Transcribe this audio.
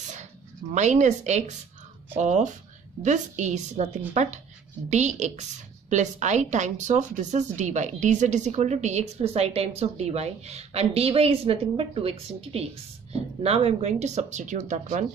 Minus x of this is nothing but dx plus I times of this is dy. Dz is equal to dx plus I times of dy, and dy is nothing but 2x into dx. Now I am going to substitute that one.